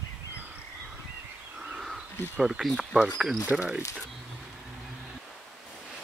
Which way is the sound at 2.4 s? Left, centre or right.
Centre.